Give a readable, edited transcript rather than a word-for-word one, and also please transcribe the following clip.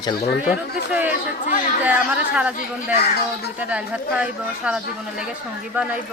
বলুন তো। বিয়ের উদ্দেশ্যে এসেছি যে আমার সারা জীবন দেখবো, দুইটা ডাল ভাত খাইবো, সারা জীবনের লেগে সঙ্গী বানাইবো।